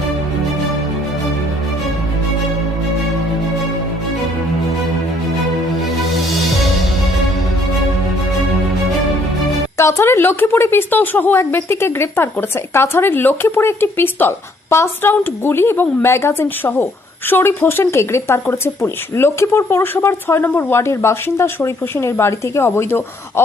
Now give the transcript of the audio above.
কাছাড়ের লক্ষ্মীপুরে পিস্তল সহ এক ব্যক্তিকে গ্রেপ্তার করেছে। কাছাড়ের লক্ষ্মীপুরে একটি পিস্তল, 5 রাউন্ড গুলি এবং ম্যাগাজিন সহ শরীফ হোসেনকে গ্রেপ্তার করেছে পুলিশ। লক্ষ্মীপুর পৌরসভার 6 নম্বর ওয়ার্ডের বাসিন্দা শরীফ হোসেনের বাড়ি থেকে অবৈধ।